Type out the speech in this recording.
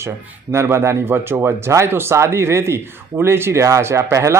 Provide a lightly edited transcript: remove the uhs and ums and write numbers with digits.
છે. નર્મદાની વચ્ચોવચ્ચ જાય તો સાદી રેતી ઉલેચી રહ્યા છે. આ પહેલા.